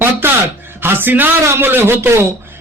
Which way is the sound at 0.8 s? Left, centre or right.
Right.